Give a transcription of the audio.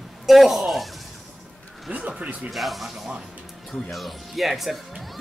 Oh! This is a pretty sweet battle, not gonna lie. Too yellow. Yeah, except.